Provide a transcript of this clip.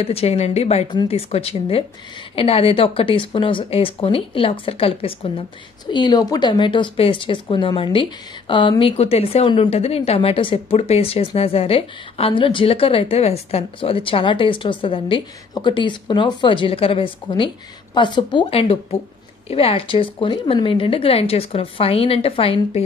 అయితే చేయనండి, బయట నుండి తీసుకొచ్చింది. అండ్ అదైతే ఒక్క tea spoon వేసుకొని ఇలా ఒకసారి కలిపేసుకుందాం. సో ఈ లోపు టమాటోస్ పేస్ట్ చేసుకుందామండి. మీకు తెలిసే ఉండి ఉంటుంది, నేను టమాటోస్ ఎప్పుడు పేస్ట్ చేసినా సరే అందులో జీలకర్ర అయితే వేస్తాను. సో అది చాలా టేస్ట్ వస్తుందండి. ఒక tea spoon of జీలకర్ర వేసుకొని పసుపు అండ్ ఉప్పు ఇవి యాడ్ చేసుకొని మనం ఏంటంటే గ్రైండ్ చేసుకున్నాం. ఫైన్ అంటే ఫైన్.